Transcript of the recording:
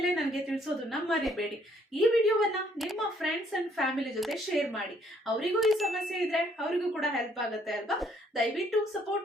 ನನಗೆ ತಿಳಿಸೋದನ್ನ ಮರಿಬೇಡಿ. ಈ ವಿಡಿಯೋವನ್ನ ನಿಮ್ಮ friends and family ಜೊತೆ ಶೇರ್ ಮಾಡಿ. ಅವರಿಗೂ ಈ ಸಮಸ್ಯೆ ಇದ್ರೆ ಅವರಿಗೂ ಕೂಡ ಹೆಲ್ಪ್ ಆಗುತ್ತೆ ಅಲ್ವಾ? ದಯವಿಟ್ಟು ಸಪೋರ್ಟ್.